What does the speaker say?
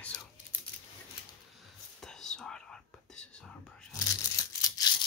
So this is our brush.